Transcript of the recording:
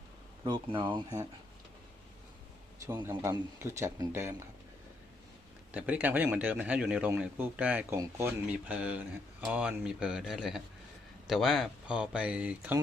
รูปน้องฮะ ช่วงทำความรู้จักเหมือนเดิมครับ แต่พฤติกรรมเขายังเหมือนเดิมนะฮะ อยู่ในโรงเนี่ยรูปได้โก่งก้นมีเพอนะฮะอ้อนมีเพอได้เลยฮะ แต่ว่าพอไปข้าง